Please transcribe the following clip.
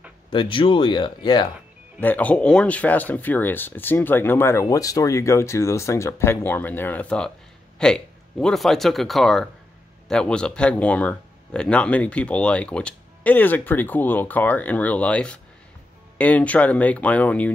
The Giulia, yeah. That orange Fast and Furious. It seems like no matter what store you go to, those things are pegwarming there. And I thought, hey, what if I took a car that was a peg warmer that not many people like, which it is a pretty cool little car in real life, and try to make my own